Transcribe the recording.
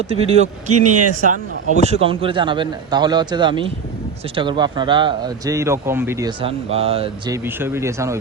Video কী নিয়ে চান অবশ্যই কমেন্ট করে জানাবেন, তাহলে হচ্ছে যে আমি চেষ্টা করবো আপনারা যেই রকম ভিডিও চান বা যেই বিষয়ে ভিডিও চান ওই।